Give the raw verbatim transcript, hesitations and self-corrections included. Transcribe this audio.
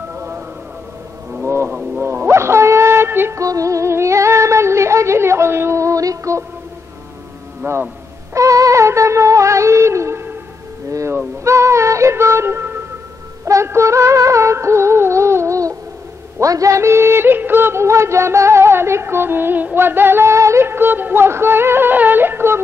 الله الله. وحياتكم يا من لأجل عيونكم. نعم. دمع عيني إيه والله. فائض ركراك وجميلكم وجمالكم ودلالكم وخيالكم.